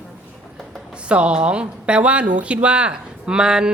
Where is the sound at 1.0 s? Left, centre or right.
Centre.